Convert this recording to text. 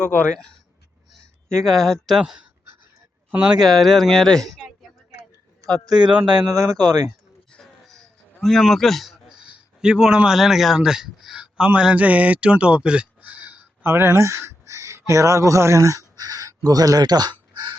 കുറയും. ഈ കയറ്റം ഒന്നാണ് കയറി ഇറങ്ങിയാലേ 10 കിലോ ഉണ്ടായിരുന്നത് അങ്ങനെ കുറയും. ഇനി നമുക്ക് ഈ പോണ മലയാണ് കയറേണ്ടത്. ആ മലേന്റെ ഏറ്റവും ടോപ്പിൽ അവിടെയാണ് ഹിറാ ഗുഹ അറിയണ ഗുഹ അല്ല കേട്ടോ.